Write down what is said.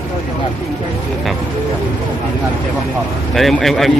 ครับ แต่เอ็ม